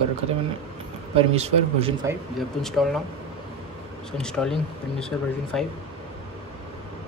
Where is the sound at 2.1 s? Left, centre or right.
Centre.